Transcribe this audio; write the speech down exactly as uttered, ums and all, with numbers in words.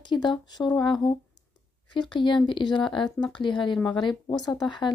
أكد شروعه في القيام بإجراءات نقلها للمغرب وسط حالة.